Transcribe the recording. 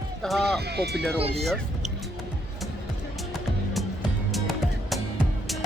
Daha popüler oluyor.